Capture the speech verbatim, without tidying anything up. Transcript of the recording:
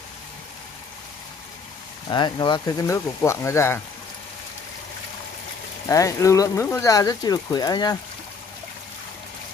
Đấy, các bác thấy cái nước của quặng nó ra. Đấy, lưu lượng nước nó ra rất chi là khỏe nhá.